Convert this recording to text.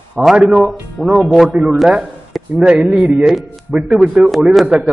Arduino உனோ போர்ட்டில் உள்ள இந்த LEDயை விட்டு விட்டு ஒளிரத்தக்க.